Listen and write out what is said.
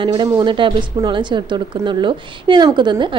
ഞാനിവിടെ 3 ടേബിൾ സ്പൂണോളം ചേർത്ത് കൊടുക്കുന്നുള്ളൂ. ഇനി നമുക്കിതൊന്ന്